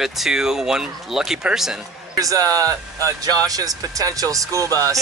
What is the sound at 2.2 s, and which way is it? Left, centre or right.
Speech, right.